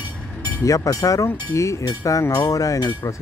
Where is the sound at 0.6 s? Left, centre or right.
Left.